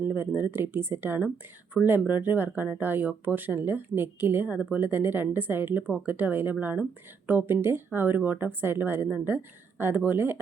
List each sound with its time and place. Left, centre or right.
0.1 s speech: right